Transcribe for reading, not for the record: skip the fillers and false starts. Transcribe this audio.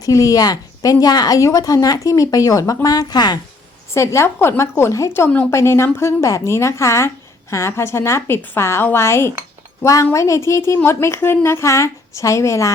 ทีเรีย เป็นยาอายุวัฒนะที่มีประโยชน์มากๆค่ะ เสร็จแล้วกดมะกรูดให้จมลงไปในน้ำผึ้งแบบนี้นะคะ หาภาชนะปิดฝาเอาไว้ วางไว้ในที่ที่มดไม่ขึ้นนะคะ ใช้เวลา